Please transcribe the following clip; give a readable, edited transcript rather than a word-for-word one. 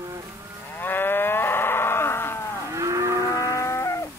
(no speech)